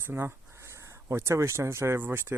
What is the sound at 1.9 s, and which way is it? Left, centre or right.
Speech, right.